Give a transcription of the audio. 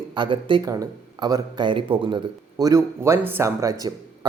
അകത്തേക്കാണ് അവർ കയറിപ്പോകുന്നത്. ഒരു വൻ സാമ്രാജ്യം.